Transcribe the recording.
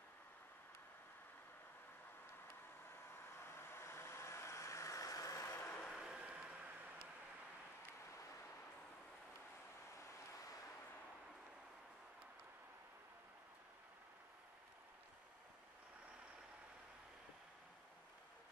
(no speech)